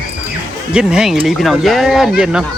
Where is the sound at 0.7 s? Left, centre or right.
Centre.